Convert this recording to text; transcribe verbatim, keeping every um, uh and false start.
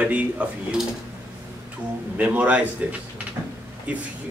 Of you to memorize this. If you